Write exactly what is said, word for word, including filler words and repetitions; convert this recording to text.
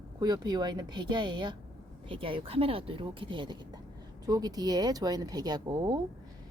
그 옆에 요 아이는 백야예요. 백야. 요 카메라가 또 이렇게 돼야 되겠다. 저기 뒤에 저 아이는 백야고.